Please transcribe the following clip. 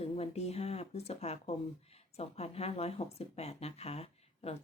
ถึงวันที่ 5 พฤษภาคม 2568 นะคะ เรา